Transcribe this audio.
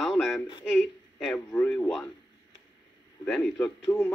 And ate every one. Then he took two